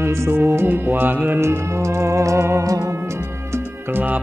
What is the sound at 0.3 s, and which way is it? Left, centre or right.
Music, right.